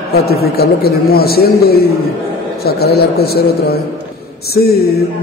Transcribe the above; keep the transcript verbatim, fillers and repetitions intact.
Ratificar lo que venimos haciendo y sacar el arco al cero otra vez. Sí.